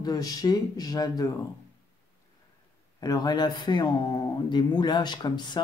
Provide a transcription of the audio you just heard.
De chez J'adore. Alors elle a fait des moulages comme ça.